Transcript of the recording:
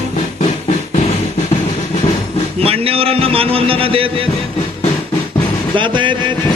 मान्यवरांना मानवंदना देत जात आहेत.